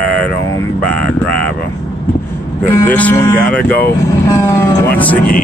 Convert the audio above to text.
Right on by, driver. Because this one gotta go once again.